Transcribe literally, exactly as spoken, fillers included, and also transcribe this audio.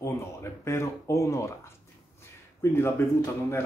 onore, per onorarti. Quindi la bevuta non era